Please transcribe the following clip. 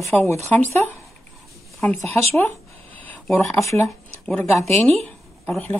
أفوت 5 حشوة وأروح قافلة وارجع تاني أروح.